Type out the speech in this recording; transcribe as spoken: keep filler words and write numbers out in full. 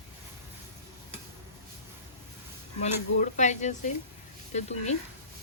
तुम्हाला गोड पाहिजे असेल तर तुम्ही.